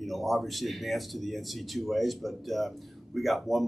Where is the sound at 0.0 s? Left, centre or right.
Centre.